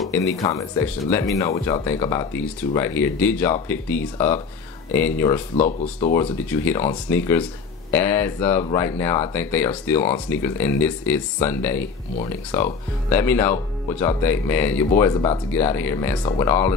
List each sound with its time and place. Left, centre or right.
0.4 s speech: centre
5.6 s speech: left
6.1 s speech: centre